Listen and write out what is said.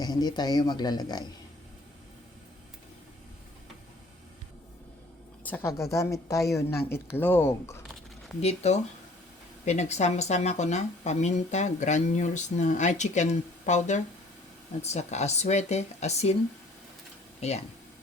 Hindi tayo maglalagay. Saka gagamit tayo ng itlog. Dito, pinagsama-sama ko na paminta, granules na chicken powder, at saka aswete, asin. Ayan.